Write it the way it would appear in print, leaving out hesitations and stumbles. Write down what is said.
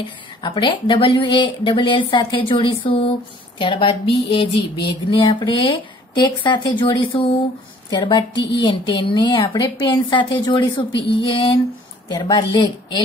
આપણે WALL સાથે જોડીશું. ત્યારબાદ BAG, બેગને આપણે ટેગ સાથે જોડીશું. ત્યારબાદ TEN, ટેનને આપણે પેન સાથે જોડીશું, PEN. ત્યારબાદ લેગ.